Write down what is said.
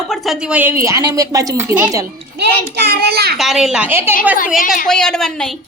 ઉપર થતી હોય એવી. આને એક બાજુ મૂકી દો, ચાલો. બેન, કારેલા. કારેલા. એક એક વસ્તુ, એક એક, કોઈ અડવાનું નહીં.